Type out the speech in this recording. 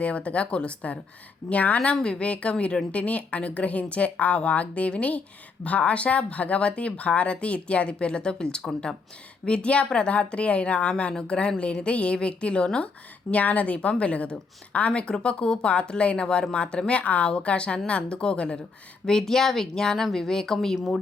దేవతగా కొలుస్తారు. జ్ఞానం, వివేకం ఈ రెంటిని అనుగ్రహించే ఆ వాగ్దేవిని భాష, భగవతి, భారతి ఇత్యాది పేర్లతో పిలుచుకుంటాం. విద్యా ప్రదాత్రి అయిన ఆమె అనుగ్రహం లేనిదే ఏ వ్యక్తిలోనూ జ్ఞానదీపం వెలగదు. ఆమె కృపకు పాత్రులైన వారు మాత్రమే ఆ అవకాశాన్ని అందుకోగలరు. విద్య, విజ్ఞానం, వివేకం ఈ మూడు.